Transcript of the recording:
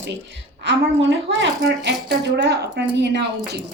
আমার মনে হয় আপনার একটা জোড়া আপনার নিয়ে নেওয়া উচিত।